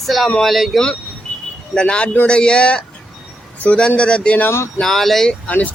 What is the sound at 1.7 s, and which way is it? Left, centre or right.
Speech, centre.